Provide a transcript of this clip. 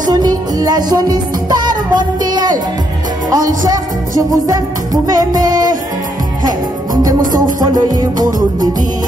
Jolie, la jolie star mondiale. On cherche, je vous aime, vous m'aimez. Hey, ndemuso fɔlɔ ye Burundi.